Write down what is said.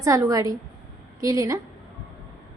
चालू गाडी केली ना?